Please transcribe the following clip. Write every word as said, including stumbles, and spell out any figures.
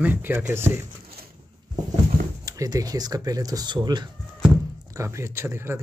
में क्या कैसे। ये देखिए, इसका पहले तो सोल काफ़ी अच्छा दिख रहा है।